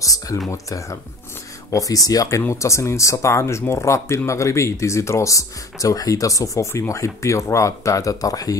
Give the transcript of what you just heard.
المتهم. وفي سياق متصل، استطاع نجم الراب المغربي ديزي دروس توحيد صفوف محبي الراب بعد طرحه.